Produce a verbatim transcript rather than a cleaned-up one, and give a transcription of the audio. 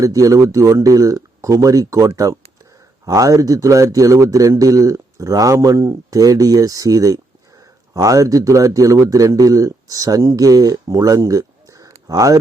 தொள்ளாயிரத்தி எழுபத்தி ஒன்றில் குமரி கோட்டம், ஆயிரத்தி தொள்ளாயிரத்தி எழுபத்தி ரெண்டில் ராமன் தேடிய சீதை, ஆயிரத்தி தொள்ளாயிரத்தி எழுபத்தி ரெண்டில் சங்கே முழங்கு. ஆயிரத்தி.